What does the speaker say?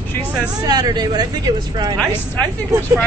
She says Saturday, but I think it was Friday. I think it was Friday.